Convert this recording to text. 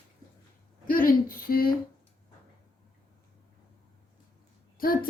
Görüntüsü, tadı.